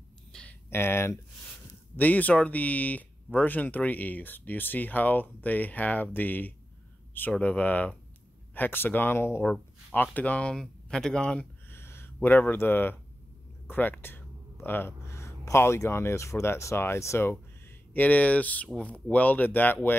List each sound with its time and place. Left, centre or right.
0.3 s a sound: centre
0.7 s speech: left
2.0 s speech: left
10.1 s speech: left
10.5 s speech: centre
11.7 s a sound: left
13.7 s speech: left
18.0 s speech: left